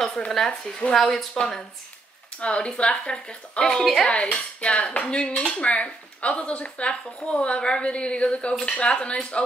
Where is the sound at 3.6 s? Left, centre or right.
Centre.